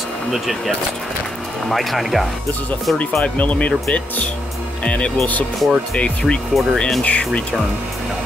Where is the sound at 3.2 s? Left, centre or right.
Left.